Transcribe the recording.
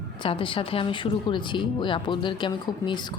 যাদের সাথে আমি শুরু করেছি ওই আপুদেরকে আমি খুব মিস।